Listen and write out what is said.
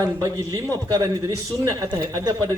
Bagi lima perkara ni tadi sunat atas ada pada.